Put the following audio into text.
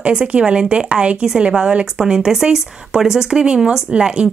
Es equivalente a x elevado al exponente 6, por eso escribimos la